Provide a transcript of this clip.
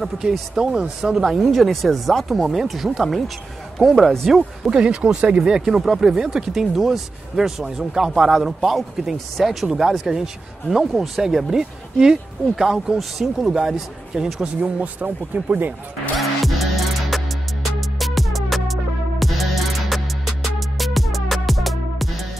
Porque estão lançando na Índia nesse exato momento, juntamente com o Brasil. O que a gente consegue ver aqui no próprio evento é que tem duas versões: um carro parado no palco, que tem 7 lugares que a gente não consegue abrir, e um carro com 5 lugares que a gente conseguiu mostrar um pouquinho por dentro.